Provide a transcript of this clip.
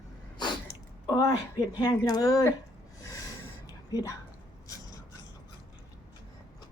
โอ้ยเผ็ดแห้งพี่น้องเอ้ย เผ็ดอ่ะ